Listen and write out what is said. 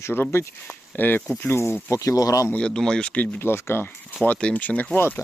Робити. Куплю по кілограму, я думаю, скажіть, будь ласка, хватить їм чи не хватить.